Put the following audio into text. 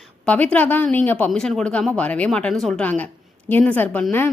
பவித்ரா தான் நீங்கள் பர்மிஷன் கொடுக்காம வரவே மாட்டேன்னு சொல்கிறாங்க. என்ன சார் பண்ண?